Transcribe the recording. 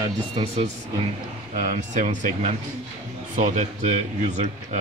Distances in 7 segments so that the user